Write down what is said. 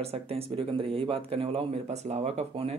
कर सकते हैं। इस वीडियो के अंदर यही बात करने वाला हूँ। मेरे पास लावा का फ़ोन है।